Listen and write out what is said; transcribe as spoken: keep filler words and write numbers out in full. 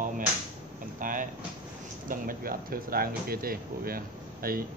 មែនប៉ុន្តែដឹងមិនវាអត់ធ្វើស្ដើងដូចគេទេពួកវាហើយ។